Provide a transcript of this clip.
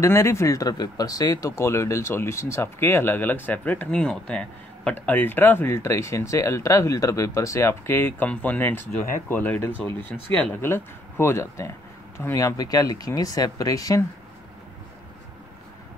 Ordinary filter paper से तो colloidal solutions आपके अलग अलग सेपरेट नहीं होते हैं, but ultra filtration से, ultra filter paper से आपके कंपोनेंट्स जो है कोलोइडल सॉल्यूशंस के अलग अलग हो जाते हैं। तो हम यहाँ पे क्या लिखेंगे, सेपरेशन।